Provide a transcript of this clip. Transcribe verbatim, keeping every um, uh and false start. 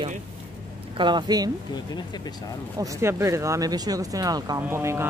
Calabacín. Pero tienes que pesar, mujer. Hostia, es verdad, me pienso yo que estoy en el campo, me cago.